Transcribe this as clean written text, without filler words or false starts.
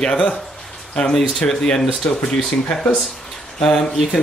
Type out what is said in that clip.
Together, and these two at the end are still producing peppers. You can